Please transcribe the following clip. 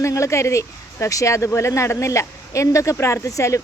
നിങ്ങൾ കരുതി, പക്ഷേ അതുപോലെ നടന്നില്ല. എന്തൊക്കെ പ്രാർത്ഥിച്ചാലും.